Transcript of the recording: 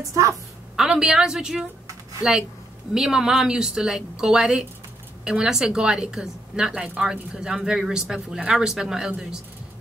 It's tough. I'm gonna be honest with you. Like, me and my mom used to like go at it. And when I say go at it, because not like argue, because I'm very respectful. Like, I respect my elders.